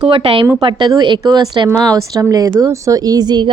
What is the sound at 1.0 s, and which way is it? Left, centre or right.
Speech, right.